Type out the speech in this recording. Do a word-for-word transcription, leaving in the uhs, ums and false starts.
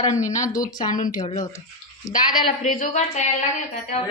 ना दूध सांडून ठेवलं होतं. दादाला फ्रीज उघडता यायला लागलं का तेव्हा.